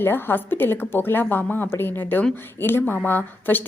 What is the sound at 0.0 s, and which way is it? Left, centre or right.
A woman's voice, left.